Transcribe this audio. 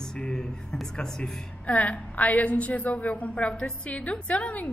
Esse cacife. É, aí a gente resolveu comprar o tecido. Se eu não me